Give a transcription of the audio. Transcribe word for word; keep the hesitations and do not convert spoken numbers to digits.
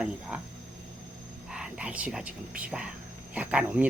아, 날씨가 지금 비가 약간 옵니다.